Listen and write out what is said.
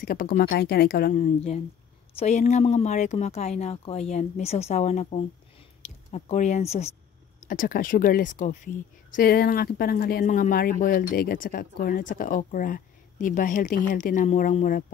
Kasi kapag kumakain ka na, ikaw lang nandyan. So, ayan nga mga mare, kumakain na ako. Ayan, may sausawan akong Korean sauce at saka sugarless coffee. So, ayan ang aking pananghalian mga mare, boiled egg at saka corn at saka okra. Diba, healthy healthy na, murang-mura pa.